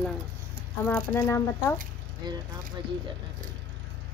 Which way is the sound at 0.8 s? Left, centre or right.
Centre.